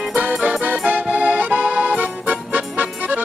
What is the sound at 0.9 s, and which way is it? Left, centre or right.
Accordion, right.